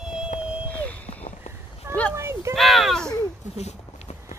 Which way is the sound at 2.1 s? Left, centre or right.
Right.